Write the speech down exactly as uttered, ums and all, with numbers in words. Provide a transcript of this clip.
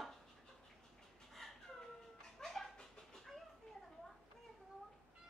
哎呀，哎呀，哎呀，等我，哎呀，等我。